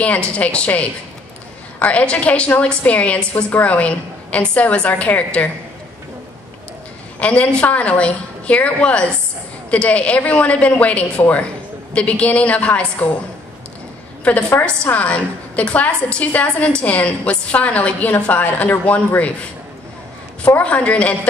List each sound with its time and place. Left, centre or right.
0.4 s a woman's voice: left
7.2 s a woman's voice: left
14.3 s a woman's voice: left
20.4 s a woman's voice: left